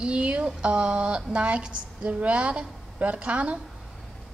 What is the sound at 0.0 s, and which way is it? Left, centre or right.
A woman's voice, right.